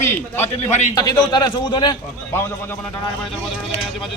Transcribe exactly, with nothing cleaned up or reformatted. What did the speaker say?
આ કેટલી ફરી? કીધું તારે ચૌદો ને બાવન, ચોપન, ચોપન, અઠાવન, આઠ, બોતેર, બોતેર, એંસી.